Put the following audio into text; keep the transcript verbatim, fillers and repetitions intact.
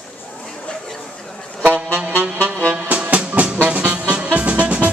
(no speech)